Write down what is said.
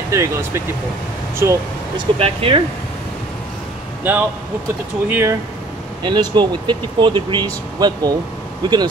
There you go, it's 54. So let's go back here. Now we'll put the tool here and let's go with 54 degrees wet bulb. We're gonna